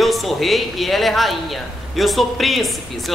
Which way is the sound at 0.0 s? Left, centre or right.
Centre.